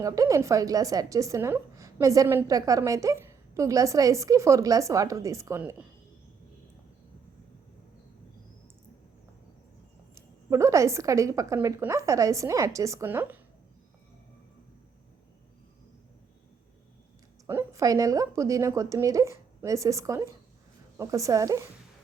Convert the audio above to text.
కాబట్టి నేను 5 glass add చేస్తున్నాను. మెజర్మెంట్ ప్రకారం అయితే 2 గ్లాస్ రైస్కి 4 గ్లాస్ వాటర్ తీసుకోండి. ఇప్పుడు రైస్ కడిగి పక్కన పెట్టుకున్న రైస్ని యాడ్ చేసుకున్నాం. ఫైనల్గా పుదీనా కొత్తిమీర వేసేసుకొని ఒకసారి.